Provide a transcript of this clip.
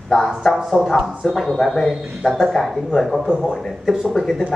Và trong sâu thẳm sứ mệnh của GFP là tất cả những người có cơ hội để tiếp xúc với kiến thức này.